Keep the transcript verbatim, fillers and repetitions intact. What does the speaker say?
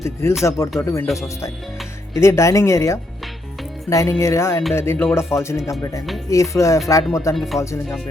Grill support తోటి Windows వస్తాయి. ఇది dining area dining area and దీంట్లో కూడా fall ceiling complete అయింది. ఈ ఫ్లాట్ మొత్తానికి fall ceiling complete.